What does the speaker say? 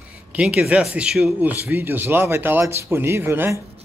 Quem quiser assistir os vídeos lá, vai estar lá disponível, né?